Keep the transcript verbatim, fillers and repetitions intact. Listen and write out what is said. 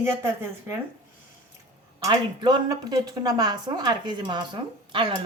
ఏం చేస్తారు తెలుసు ఫ్రెండ్, వాళ్ళ ఇంట్లో ఉన్నప్పుడు తెచ్చుకున్న మాంసం అర కేజీ మాంసం వాళ్ళ.